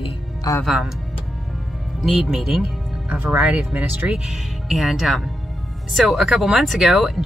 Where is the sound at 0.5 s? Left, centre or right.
Left.